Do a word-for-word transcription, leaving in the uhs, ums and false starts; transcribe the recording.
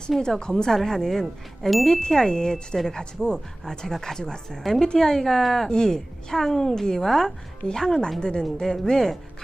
심리적 검사를 하는 엠비티아이의 주제를 가지고 아, 제가 가지고 왔어요. 엠비티아이가 이 향기와 이 향을 만드는데 왜